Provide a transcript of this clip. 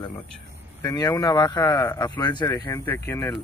La noche. Tenía una baja afluencia de gente aquí en el